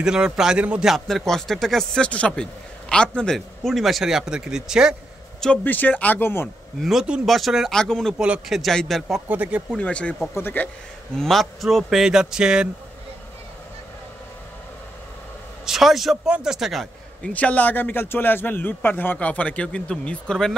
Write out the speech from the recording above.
Reasonable প্রাইজের মধ্যে আপনার কষ্টের টাকা শ্রেষ্ঠ শপিং আপনাদের পূর্ণিমা শাড়ি আপনাদেরকে দিচ্ছে। 24-এর আগমন, নতুন বছরের আগমন উপলক্ষে জাহিদ ভাইয়ের পক্ষ থেকে, পূর্ণিমা শাড়ির পক্ষ থেকে মাত্র পেয়ে যাচ্ছেন 650 টাকায়। ইনশাল্লাহ আগামীকাল চলে আসবেন লুটপাট ধামাকা অফারে, কেউ কিন্তু মিস করবেন না।